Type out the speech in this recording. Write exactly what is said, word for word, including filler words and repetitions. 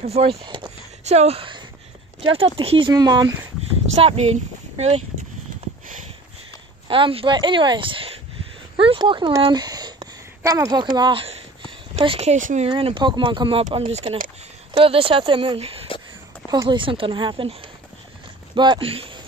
And forth. So, dropped off the keys to my mom. Stop, dude. Really? Um, but anyways, we're just walking around. Got my Pokeball. Just in case any random Pokemon come up, I'm just gonna throw this at them and hopefully something will happen. But